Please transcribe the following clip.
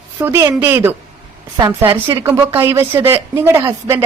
സുധി എന്ത് ചെയ്തു? സംസാരിച്ചിരിക്കുമ്പോ കൈവച്ചത് നിങ്ങളുടെ ഹസ്ബൻഡ്.